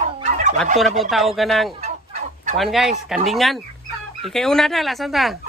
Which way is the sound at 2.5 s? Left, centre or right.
Centre.